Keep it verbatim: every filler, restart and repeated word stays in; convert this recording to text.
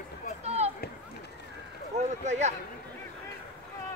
Volgende twee, ja.